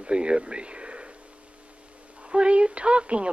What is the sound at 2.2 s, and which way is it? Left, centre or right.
A woman's voice, right.